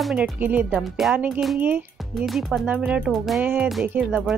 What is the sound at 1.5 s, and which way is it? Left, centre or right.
Speech, right.